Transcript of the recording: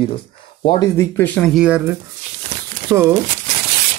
What is the equation here? So